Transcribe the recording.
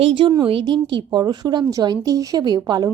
এই জন্য এই দিনটি পরশুরাম জয়ন্তী হিসেবেও পালন।